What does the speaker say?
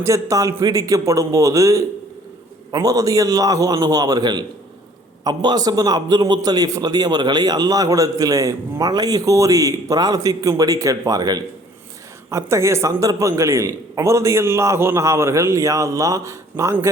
பஞ்சத்தால் பீடிக்கப்படும் போது உமர் ரலியல்லாஹு அன்ஹு அவர்கள் அப்பாஸ் பின் அப்துல் முத்தலிஃப் ரதி அவர்களை அல்லாஹ்விடத்திலே மழை கோரி பிரார்த்திக்கும்படி கேட்பார்கள். அத்தகைய சந்தர்ப்பங்களில் உமர் ரலியல்லாஹு அன்ஹு அவர்கள், யா அல்லாஹ், நாங்கள்